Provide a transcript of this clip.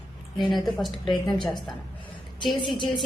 నేనైతే ఫస్ట్ ప్రయత్నం చేస్తాను. చేసి చేసి.